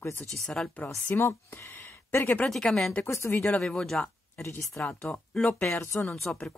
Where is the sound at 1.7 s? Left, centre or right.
Left.